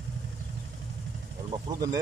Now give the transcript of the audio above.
المفروض ان.